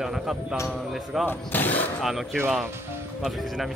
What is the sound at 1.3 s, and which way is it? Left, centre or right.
Speech, left.